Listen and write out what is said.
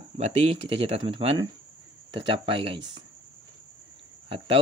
Berarti cita-cita teman-teman tercapai guys. Atau